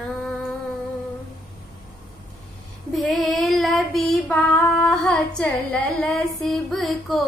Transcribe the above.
भेल विवाह चलल शिव को।